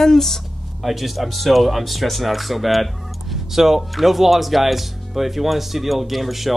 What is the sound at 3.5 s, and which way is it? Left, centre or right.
Speech, centre.